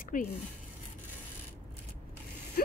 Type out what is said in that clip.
Cream.